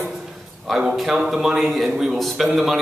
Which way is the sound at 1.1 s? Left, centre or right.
Centre.